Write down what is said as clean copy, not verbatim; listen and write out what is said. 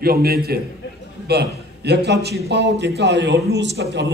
You'll make it. But yog koj tsis paub ces koj yuav lose koj cov.